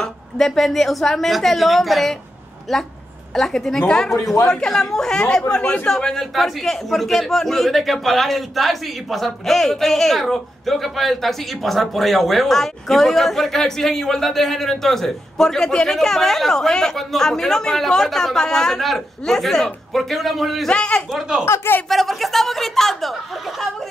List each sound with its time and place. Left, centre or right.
0.0 s a man's voice: centre
20.7 s a man's voice: left
21.5 s speech: left
21.8 s a man's voice: centre